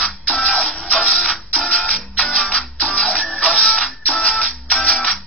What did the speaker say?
(no speech)